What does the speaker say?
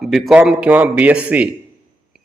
BCom किंवा BSc.